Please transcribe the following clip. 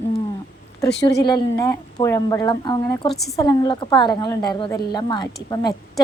തൃശ്ശൂർ ജില്ലയിൽ തന്നെ പുഴമ്പള്ളം അങ്ങനെ കുറച്ച് സ്ഥലങ്ങളിലൊക്കെ പാലങ്ങളുണ്ടായിരുന്നു. അതെല്ലാം മാറ്റി ഇപ്പം മെറ്റൽ.